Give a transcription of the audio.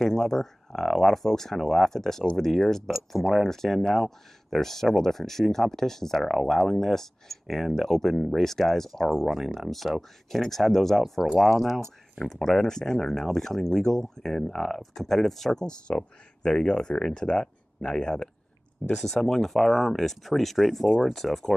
Lever. A lot of folks kind of laugh at this over the years, but from what I understand now, there's several different shooting competitions that are allowing this, and the open race guys are running them. So Canik's had those out for a while now, and from what I understand, they're now becoming legal in competitive circles. So there you go. If you're into that, now you have it. Disassembling the firearm is pretty straightforward. So of course,